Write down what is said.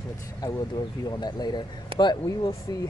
which I will do a review on that later. But we will see.